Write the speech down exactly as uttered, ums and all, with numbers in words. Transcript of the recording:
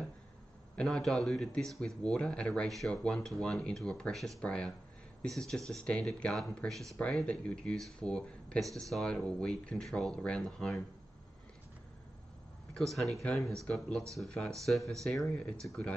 And I diluted this with water at a ratio of one to one into a pressure sprayer. This is just a standard garden pressure sprayer that you would use for pesticide or weed control around the home. Because honeycomb has got lots of uh, surface area, it's a good idea.